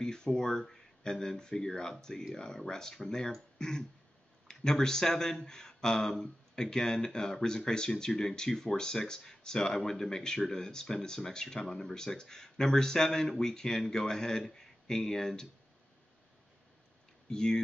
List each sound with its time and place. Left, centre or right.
0.0 s speech: centre
17.3 s speech: centre